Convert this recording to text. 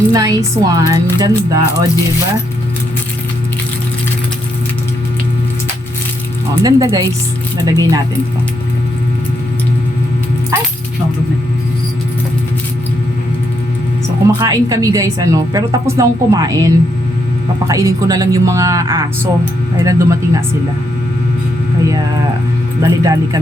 Nice one. Ganda. O, diba? O, ganda guys. Lalagay natin to. Ay! Nahulog na. So, kumakain kami guys, ano. Pero tapos na akong kumain. Papakainin ko na lang yung mga aso. Kailan dumating na sila. Kaya, dali-dali kami.